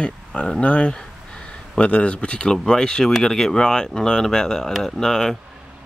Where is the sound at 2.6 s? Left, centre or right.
Centre.